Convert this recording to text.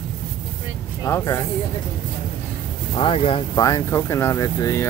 Different trees. Okay. All right, guys, buying coconut at the